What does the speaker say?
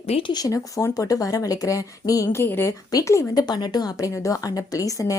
பியூட்டிஷியனுக்கு phone போட்டு வரவழைக்கிறேன், நீ இங்கே இரு, வீட்லயே வந்து பண்ணட்டும் அப்படின்னதும் அண்ணன் ப்ளீஸ் அண்ணே.